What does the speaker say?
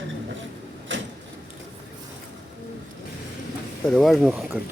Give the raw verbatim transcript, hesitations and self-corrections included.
Переважно.